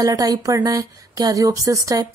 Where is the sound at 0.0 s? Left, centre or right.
Right.